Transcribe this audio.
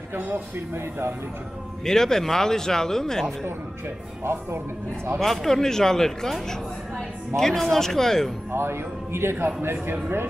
Կրկնվող ֆիլմերի դահլիճը։ Մի րոպե, Մալի զալում են։ Պավտորնի, չէ, Պավտորնի, հենց Պավտորնի զալեր կար։ Կինո Մոսկվայում։ Այո, 3 հատ ներքևն էր։